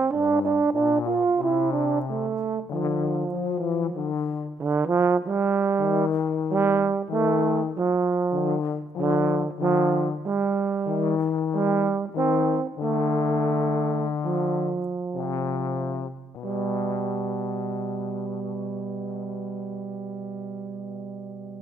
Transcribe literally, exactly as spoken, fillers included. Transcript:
(no speech)